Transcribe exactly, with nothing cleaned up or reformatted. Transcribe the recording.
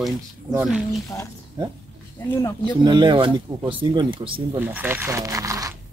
Point. Unaona? Nini first? Eh? Yaani unakuja Unaelewa, ni uko single, niko single na sasa.